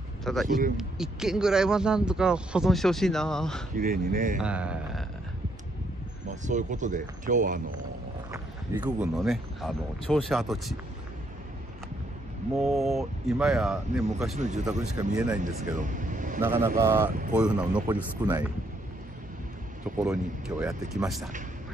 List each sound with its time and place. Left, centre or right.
0.2 s a man's voice: centre
3.7 s speech: right
4.4 s speech: centre
6.2 s speech: right
8.3 s a sound: centre
9.1 s speech: centre
12.5 s speech: centre
14.3 s speech: right
14.6 s speech: centre
15.4 s speech: right
16.3 s speech: centre
20.0 s speech: centre